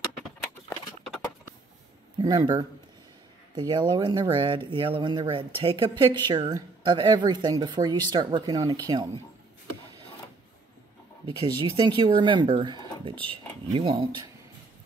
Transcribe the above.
Remember, the yellow and the red, the yellow and the red. Take a picture of everything before you start working on a kiln, because you think you'll remember, but you won't.